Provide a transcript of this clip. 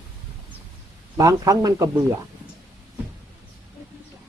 บางครั้งมันก็เบื่อ